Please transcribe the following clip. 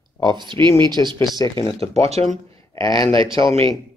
of 3 meters per second at the bottom, and they tell me